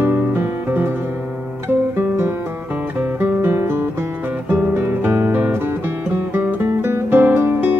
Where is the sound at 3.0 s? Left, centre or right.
Right.